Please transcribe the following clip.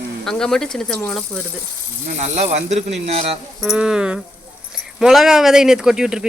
அங்க மட்டும் சின்ன சின்ன முளப்பு வருது. இன்னும் நல்லா வந்திருக்கு இந்நேரம். மிளகா விதை நேற்று கொட்டி.